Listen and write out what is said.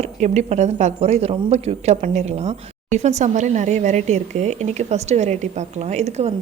எப்படி பண்ணுறதுன்னு பார்க்க போகிறோம். இது ரொம்ப குயிக்காக பண்ணிடலாம். டிஃபன் சாம்பாரே நிறைய வெரைட்டி இருக்குது. இன்றைக்கி ஃபஸ்ட்டு வெரைட்டி பார்க்கலாம். இதுக்கு வந்து